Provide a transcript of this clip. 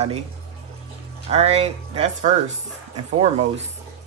All right, that's first and foremost.